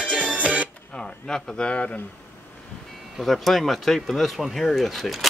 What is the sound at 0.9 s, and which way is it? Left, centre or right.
A man's voice, centre.